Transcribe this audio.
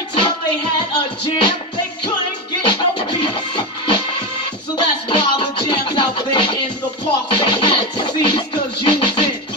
Time they had a jam, they couldn't get no peace. So that's why the jams out there in the parks, they had to cease, 'cause you was in.